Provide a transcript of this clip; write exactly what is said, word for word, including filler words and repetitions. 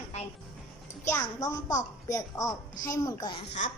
ทุกอย่างต้องปอกเปลือกออกให้หมดก่อนนะครับ